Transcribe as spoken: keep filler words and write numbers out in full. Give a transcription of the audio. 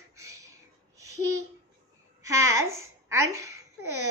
He has and uh,